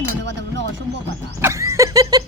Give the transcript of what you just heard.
ধনে পাতা মানে অসম্ভব পাতা।